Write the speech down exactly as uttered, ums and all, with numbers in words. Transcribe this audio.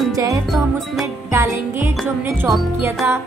जाए तो हम उसमें डालेंगे जो हमने चॉप किया था।